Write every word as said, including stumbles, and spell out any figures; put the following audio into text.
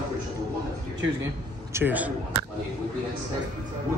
Cheers, game. Cheers.